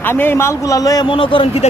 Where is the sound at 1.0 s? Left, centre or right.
Left.